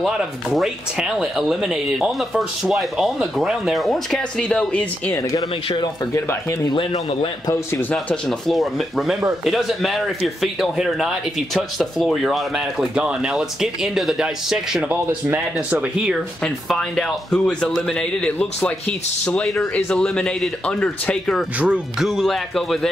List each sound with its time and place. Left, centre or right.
0.0 s speech: centre
4.4 s speech: centre
7.9 s speech: centre
15.7 s speech: centre
16.9 s speech: centre
21.5 s speech: centre
22.0 s speech: centre